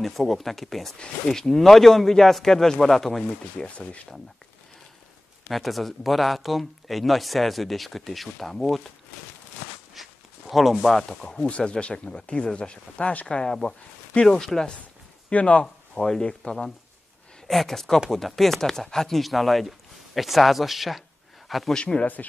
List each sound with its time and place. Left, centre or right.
0.0 s a man's voice: centre
3.5 s speech: left
5.5 s speech: centre
10.0 s walk: centre
10.5 s speech: centre
11.3 s a man's voice: left; by 14.7 s centre
15.3 s speech: left
16.0 s a man's voice: centre
17.5 s a man's voice: centre
21.7 s speech: left